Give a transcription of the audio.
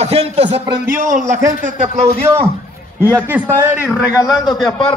La gente se prendió, la gente te aplaudió. Y aquí está Eric regalándote aparte.